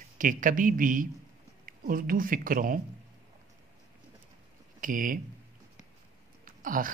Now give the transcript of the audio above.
कि कभी भी उर्दू फ़िक्रों के।